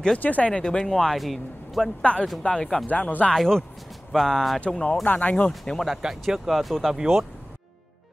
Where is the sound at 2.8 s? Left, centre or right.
Left.